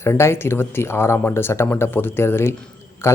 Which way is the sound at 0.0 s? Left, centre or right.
Left.